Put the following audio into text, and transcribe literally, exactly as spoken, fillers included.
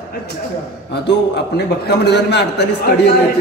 अच्छा। हाँ, तो अपने भक्ता मलिदान में अड़तालीस कड़ी रहती।